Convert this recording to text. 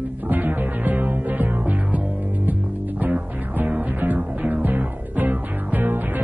(no speech)